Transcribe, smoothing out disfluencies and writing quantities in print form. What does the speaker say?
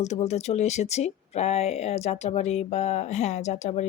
বলতে বলতে চলে এসেছি প্রায় যাত্রাবাড়ি বা হ্যাঁ, যাত্রাবাড়ি।